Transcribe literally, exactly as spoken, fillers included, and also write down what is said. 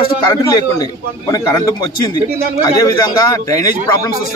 Current లేకుండే, కొన్ని current వచ్చింది. అదేవిధంగా డ్రైనేజ్ ప్రాబ్లమ్స్.